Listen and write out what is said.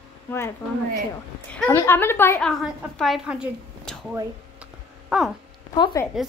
Whatever, I don't care. I'm gonna buy a 500 toy. Oh, perfect. There's